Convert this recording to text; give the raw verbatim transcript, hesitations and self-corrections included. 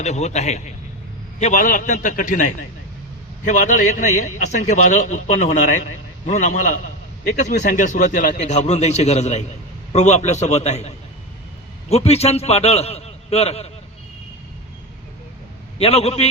होत आहे. हे वादळ अत्यंत कठीण आहे. हे वादळ एक नाहीये, असंख्य वादळ उत्पन्न होणार आहेत. म्हणून आम्हाला एकच मी सांगेल सुरुवातीला की घाबरून जायची गरज नाही, प्रभू आपल्या सोबत आहे. गोपीचंद पाडळकर याला गोपी.